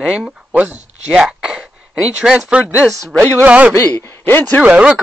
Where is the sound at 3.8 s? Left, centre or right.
Left.